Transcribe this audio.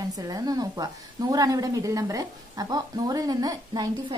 ഉള്ളതെന്ന് നോക്കുക. 100 ആണ് ഇവിടെ മിഡിൽ നമ്പർ. അപ്പോൾ 100-ൽ നിന്ന് 95.